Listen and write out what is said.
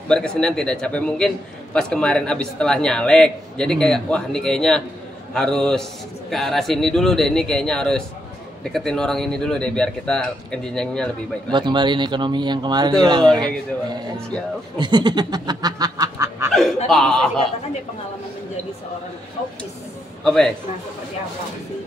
Berkesenian tidak capek, mungkin pas kemarin abis setelah nyalek, jadi kayak wah ini kayaknya harus ke arah sini dulu deh, ini kayaknya harus deketin orang ini dulu deh biar kita ke jenjangnya lebih baik lagi. Buat kembaliin ekonomi yang kemarin hilang ya. Betul, Kayak gitu, Bang. Siap. Tapi bisa dikatakan dia pengalaman menjadi seorang office. Oke. Nah, seperti apa sih?